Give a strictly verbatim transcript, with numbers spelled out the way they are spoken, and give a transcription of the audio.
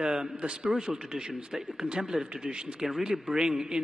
The, the spiritual traditions, the contemplative traditions can really bring in.